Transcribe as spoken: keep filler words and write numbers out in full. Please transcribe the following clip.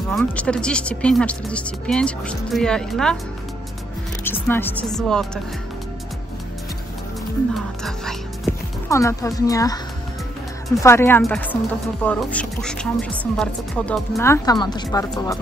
czterdzieści pięć na czterdzieści pięć kosztuje ile? szesnaście złotych. No, dawaj. One pewnie w wariantach są do wyboru. Przypuszczam, że są bardzo podobne. Ta ma też bardzo ładną.